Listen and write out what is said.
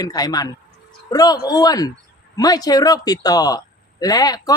ไขมัน โรคอ้วนไม่ใช่โรคติดต่อ และก็